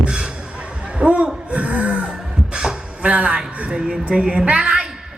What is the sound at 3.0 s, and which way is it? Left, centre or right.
A woman's voice, right.